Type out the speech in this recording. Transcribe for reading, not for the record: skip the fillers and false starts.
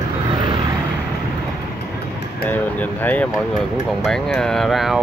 Đây mình nhìn thấy mọi người cũng còn bán rau.